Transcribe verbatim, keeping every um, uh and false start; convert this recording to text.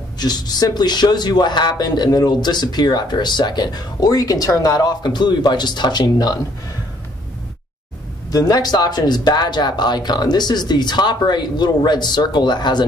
Just simply shows you what happened, and then it'll disappear after a second. Or you can turn that off completely by just touching none. The next option is badge app icon. This is the top right little red circle that has a